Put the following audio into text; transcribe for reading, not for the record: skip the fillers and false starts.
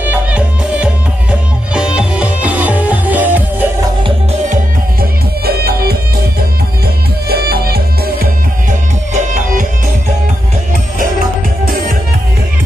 (no speech)